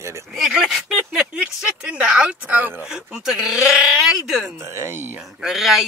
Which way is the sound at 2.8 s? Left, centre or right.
Centre.